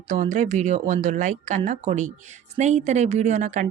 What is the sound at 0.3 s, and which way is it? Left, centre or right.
Speech, right.